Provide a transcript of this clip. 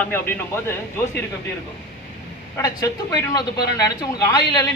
அப்படின்னும் போது ஜோசியருக்கு எப்படி இருக்கும்? அட செத்து போயிட்டுன்னு வந்து பாரு நினைச்சு உனக்கு ஆயில்.